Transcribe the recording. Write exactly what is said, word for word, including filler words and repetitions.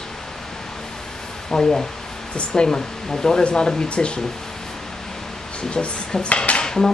Oh yeah, disclaimer, my daughter's not a beautician. She just cuts, come on.